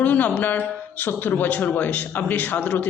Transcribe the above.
ধরুন আপনার 70 বছর বয়স, আপনি সাত।